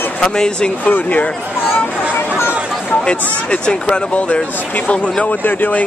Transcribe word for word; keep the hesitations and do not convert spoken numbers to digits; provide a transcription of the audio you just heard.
Amazing food here. It's, it's incredible. There's people who know what they're doing.